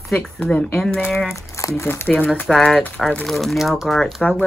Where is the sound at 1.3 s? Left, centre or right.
Left.